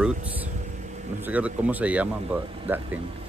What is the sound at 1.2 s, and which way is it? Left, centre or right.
Speech, centre.